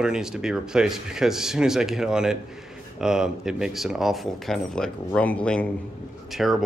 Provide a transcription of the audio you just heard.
Needs to be replaced because as soon as I get on it, it makes an awful kind of like rumbling, terrible.